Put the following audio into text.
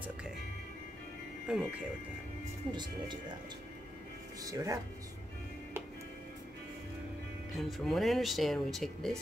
Okay. I'm okay with that. I'm just gonna do that. See what happens. And from what I understand, we take this.